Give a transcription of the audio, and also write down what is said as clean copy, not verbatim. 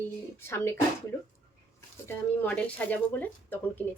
সামনে কাজগুলো, এটা আমি মডেল সাজাবো বলে তখন কিনেছি।